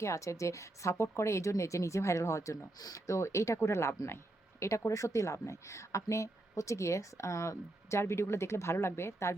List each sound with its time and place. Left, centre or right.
0.0 s a woman's voice: left